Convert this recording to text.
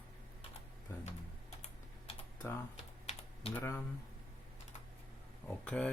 Pentagram. OK.